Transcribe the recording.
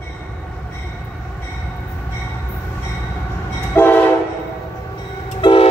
(no speech)